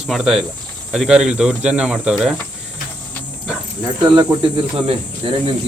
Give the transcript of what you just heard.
ಮಾಡ್ತಾ ಇಲ್ಲ. ಅಧಿಕಾರಿಗಳು ದೌರ್ಜನ್ಯ ಮಾಡ್ತಾವ್ರೆ. ಲೆಟರ್ ಎಲ್ಲ ಕೊಟ್ಟಿದ್ದೀರಿ ಸ್ವಾಮಿ, ಚರಂಡಿ.